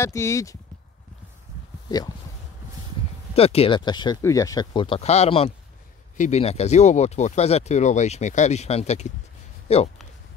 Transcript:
Így. Jó. Tökéletesek, ügyesek voltak hárman. Fibinek ez jó volt, volt vezetőlova is, még el is mentek itt. Jó.